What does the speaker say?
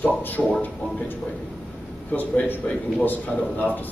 Stopped short on page breaking, because page breaking was kind of an afterthought.